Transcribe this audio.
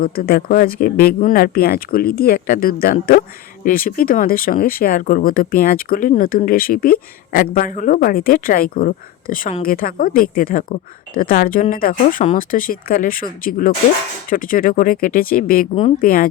তো দেখো আজকে বেগুন আর পেঁয়াজ কলি দিয়ে একটা দুর্দান্ত রেসিপি তোমাদের সঙ্গে শেয়ার করব। তো পেঁয়াজ কলির নতুন রেসিপি একবার হলেও বাড়িতে ট্রাই করো। তো সঙ্গে থাকো, দেখতে থাকো। তো তার জন্য দেখো সমস্ত শীতকালের সবজিগুলোকে ছোট ছোট করে কেটেছি, বেগুন, পেঁয়াজ।